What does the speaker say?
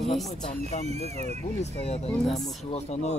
Есть там були стоят, у нас.